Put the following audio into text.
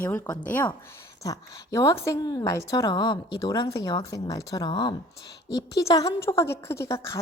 배울 건데요. 자, 여학생 말처럼, 이 노란색 여학생 말처럼 이 피자 한 조각의 크기가